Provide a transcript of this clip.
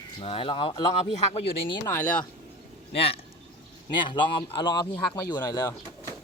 ไหนลองเอาพี่ฮักมาอยู่ในนี้หน่อยเร็ว เนี่ย ลองเอาพี่ฮักมาอยู่หน่อยเร็ว